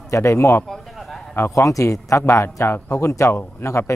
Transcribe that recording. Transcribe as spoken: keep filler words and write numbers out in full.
จะได้มอบ ของที่ตักบาตรจากพระคุณเจ้านะครับไป